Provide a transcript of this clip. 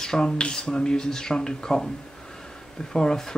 Strands when I'm using stranded cotton before I